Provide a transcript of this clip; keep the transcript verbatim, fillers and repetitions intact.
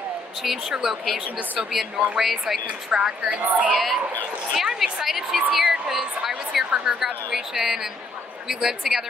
Changed her location to still be in Norway so I could track her and see it. So yeah, I'm excited she's here because I was here for her graduation and we lived together.